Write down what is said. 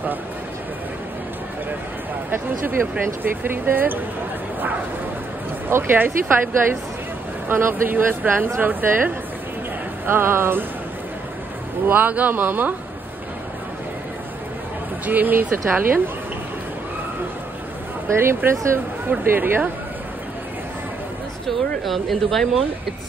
That seems to be a French bakery there. Okay, I see Five Guys, one of the US brands out there. Wagamama, Jamie's Italian. Very impressive food area. The store in Dubai Mall, it's